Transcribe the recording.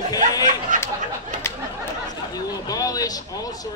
Okay? We will abolish all sorts.